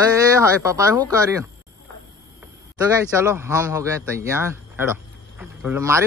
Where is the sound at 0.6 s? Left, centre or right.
Centre.